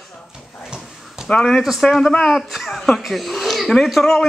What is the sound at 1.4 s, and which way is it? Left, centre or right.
A man's voice, centre.